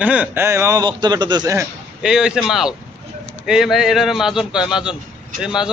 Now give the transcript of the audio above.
হ্যাঁ, এই মামা বক্তব্যটা দিয়েছে। হ্যাঁ, এই হইছে মাল, এই এটার মাজন কয়, মাজন, এই মাজন।